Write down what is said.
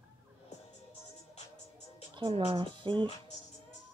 Cannot see.